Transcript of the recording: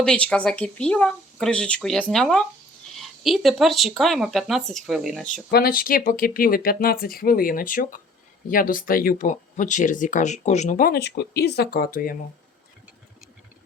Водичка закипіла, кришечку я зняла. І тепер чекаємо 15 хвилиночок. Баночки покипіли 15 хвилиночок. Я достаю по черзі кожну баночку і закатуємо.